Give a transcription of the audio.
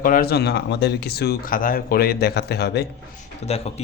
করার জন্য আমাদের কিছু খাতায় করে দেখাতে হবে। তো দেখো কি।